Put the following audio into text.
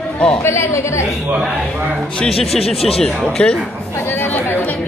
ไปแลกเลยก็ได้ 40, 70, 70. 오케이? เขาจะได้ไป